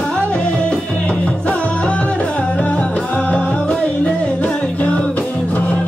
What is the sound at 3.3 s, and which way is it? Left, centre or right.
Music, left.